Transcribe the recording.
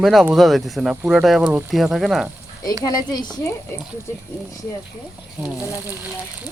না বোঝা যাইতেছে না, পুরাটাই আবার ভর্তি হয়ে থাকে না। এইখানে যে ইসে একটু যে ইসে আছে, ঝালঝালা ঝালঝালা আছে।